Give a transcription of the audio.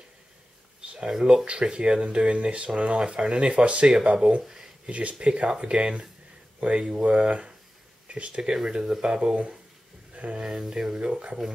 So a lot trickier than doing this on an iPhone. And if I see a bubble, you just pick up again where you were just to get rid of the bubble. And here we've got a couple